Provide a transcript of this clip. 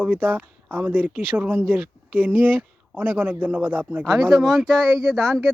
কবিতা আমাদের কিশোরগঞ্জের কে নিয়ে। অনেক অনেক ধন্যবাদ আপনাকে। আমি তো মন চাই এই যে ধান।